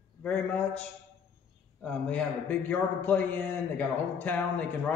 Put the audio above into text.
very much. They have a big yard to play in. They got a whole town they can ride.